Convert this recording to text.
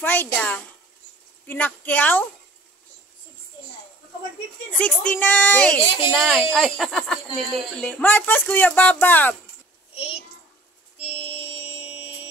Faida. Pinakyaw? 69. 69. Ay, nili. May pas Kuya Babab. 80.